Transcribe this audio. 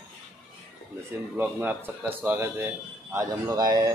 Naseem blog में आप सबका स्वागत है। आज हम लोग आए हैं।